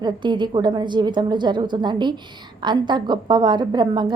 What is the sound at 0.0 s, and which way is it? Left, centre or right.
A woman's voice, centre.